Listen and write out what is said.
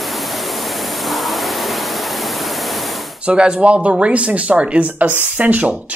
So guys, while the racing start is essential